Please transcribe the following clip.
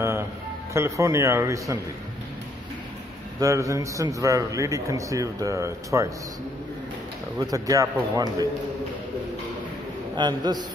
California recently, there is an instance where a lady conceived twice with a gap of 1 week. And this